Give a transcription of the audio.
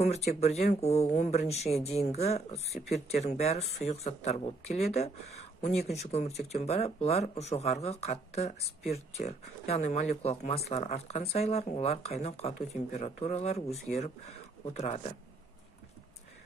Көміртек 1-ден 11-шіге дейінгі спирттердің бәрі сұйық заттар болып келеді. 12-ші көміртектен бары бұлар жоғарғы қатты спирттер. Яғни молекулалық массалары артқан сайын олар қайнау, қату температуралары өзгеріп отырады.